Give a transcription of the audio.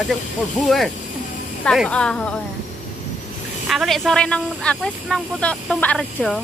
Ajeng mlebu eh. Tak oh. Aku nek sore nang aku wis nang Tumpak Rejo.